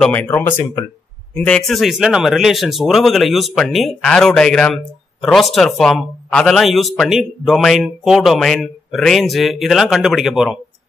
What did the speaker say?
Domain. ரொம்ப simple. இந்த எக்ஸசைஸ்ல நம்ம ரிலேஷன்ஸ், உறவுகளை யூஸ் பண்ணி ஆரோ diagram, roster form அதெல்லாம் யூஸ் பண்ணி domain, codomain, range இதெல்லாம் கண்டுபிடிக்க போறோம்.